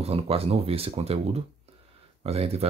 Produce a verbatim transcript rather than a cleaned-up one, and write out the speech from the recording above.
Usando quase não vê esse conteúdo, mas a gente vai.